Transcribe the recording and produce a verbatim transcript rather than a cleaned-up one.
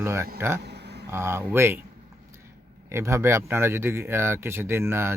একটা ওয়ে। এভাবে আপনারা যদি আহ, কিছুদিন আহ,